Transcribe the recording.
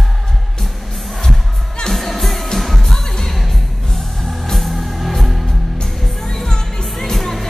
That's so pretty. Over here. Sir, you ought to be singing right there.